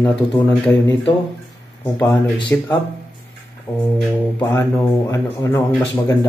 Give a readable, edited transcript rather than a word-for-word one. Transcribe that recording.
Natutunan kayo nito kung paano i-set up o paano ano ang mas maganda.